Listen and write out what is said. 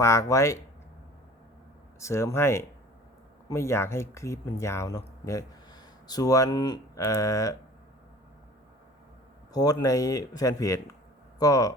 ฝากไว้ เสริมให้ ไม่อยากให้คลิปมันยาวเนาะเดี๋ยว ส่วน โพสต์ในแฟนเพจก็